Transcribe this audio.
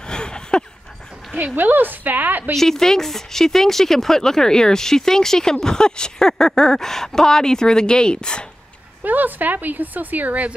Okay, Willow's fat, but she thinks she can put, look at her ears. She thinks she can push her body through the gates. Willow's fat, but you can still see her ribs.